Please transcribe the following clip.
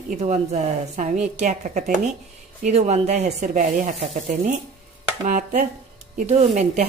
ಇದು ಒಂದು ಸಾವಿ ಅಕ್ಕಿ ಹಾಕಕತ್ತೇನಿ, ಇದು ಒಂದು ಹೆಸರು ಬ್ಯಾಳಿ ಹಾಕಕತ್ತೇನಿ, ಮತ್ತು ಇದು ಮೆಂತ್ಯ.